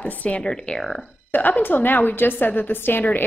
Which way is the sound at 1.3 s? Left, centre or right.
Left.